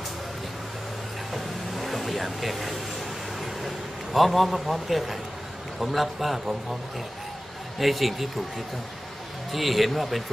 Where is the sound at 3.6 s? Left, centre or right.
Centre.